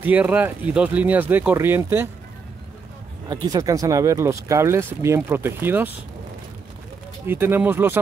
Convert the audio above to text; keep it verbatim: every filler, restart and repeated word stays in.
Tierra y dos líneas de corriente. Aquí se alcanzan a ver los cables bien protegidos. Y tenemos los